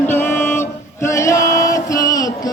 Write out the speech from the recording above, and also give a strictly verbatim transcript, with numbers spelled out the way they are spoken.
तया.